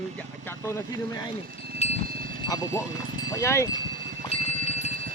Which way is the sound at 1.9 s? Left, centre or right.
Right.